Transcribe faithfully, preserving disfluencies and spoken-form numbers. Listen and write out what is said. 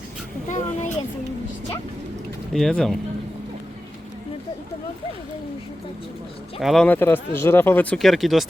To one jedzą liście? Jedzą. No to, to można im rzucać liście? Ale one teraz żyrafowe cukierki dostają.